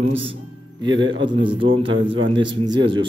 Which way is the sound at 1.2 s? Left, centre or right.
Centre.